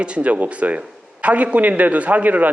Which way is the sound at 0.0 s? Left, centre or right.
Right.